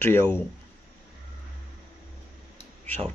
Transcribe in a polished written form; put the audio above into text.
Triệu. 6.